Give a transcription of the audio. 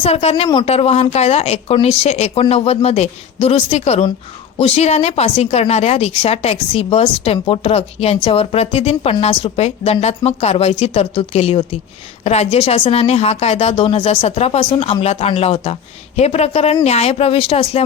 सरकारने मोटार वाहन कायदा 1989मध्ये दुरुस्ती करून उशिराने पासिंग करणाऱ्या रिक्षा, taxi, bus, tempo, truck यांच्यावर प्रतिदिन 50 रुपये दंडात्मक कारवाईची तरतूद केली होती. राज्य शासनाने हा कायदा 2017पासून अंमलात आणला होता. हे प्रकरण न्यायप्रविष्ट असल्यामुळे.